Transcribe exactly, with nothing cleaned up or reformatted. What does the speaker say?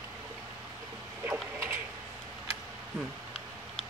Hmm.